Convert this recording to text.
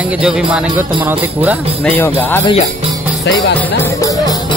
जो भी मानेंगे तो मनौती पूरा नहीं होगा। हाँ भैया सही बात है ना।